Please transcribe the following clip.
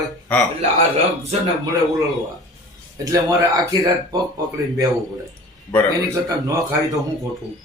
એટલે આ રગ છે ને મળે ઉલળવા, એટલે મારે આખી રાત પગ પકડીને બેહવું પડે. એની કરતા ન ખાવી તો હું ખોટું.